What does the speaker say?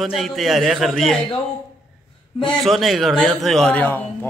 सोने की तैयारियां कर रही है, सोने की कर रही है तैयारियां।